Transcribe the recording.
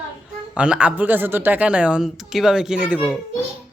আব্বুর কাছে তো টাকা নাই, এখন কিভাবে কিনে দিব?